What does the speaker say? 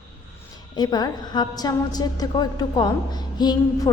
এবার হাফ চামচের থেকেও একটু কম হিং।